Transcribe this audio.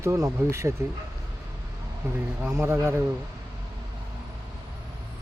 నా భవిష్యత్తు. మరి రామారావు గారు.